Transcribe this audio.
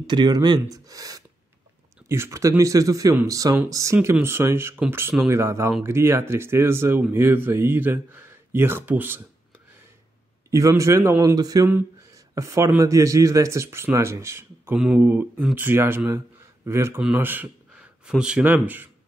Interiormente. E os protagonistas do filme são cinco emoções com personalidade: a alegria, a tristeza, o medo, a ira e a repulsa. E vamos vendo ao longo do filme a forma de agir destas personagens, como entusiasma ver como nós funcionamos.